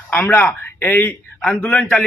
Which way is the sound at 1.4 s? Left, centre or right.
Centre.